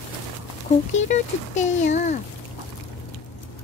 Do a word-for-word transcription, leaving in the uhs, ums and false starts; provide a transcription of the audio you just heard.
고기를 줬대요.